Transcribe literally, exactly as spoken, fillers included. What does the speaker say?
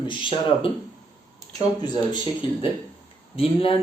Şarabın çok güzel bir şekilde dinlen.